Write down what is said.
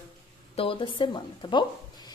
Toda semana, tá bom?